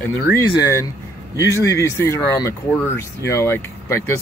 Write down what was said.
And the reason, usually these things are on the quarters, you know, like this.